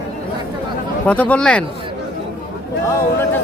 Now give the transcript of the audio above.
কত বললেন?